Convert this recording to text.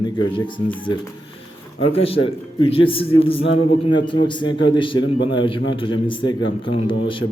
Göreceksinizdir. Arkadaşlar, ücretsiz yıldızname bakımı yaptırmak isteyen kardeşlerim bana Ercüment Hocam Instagram kanalından ulaşabilir.